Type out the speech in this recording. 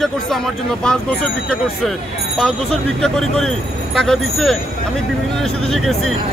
করছে আমার জন্য, 5 বছর ভিক্ষা করছে, 5 বছর ভিক্ষা করি করি টাকা দিছে। আমি বিভিন্ন দেশে দেশে গেছি।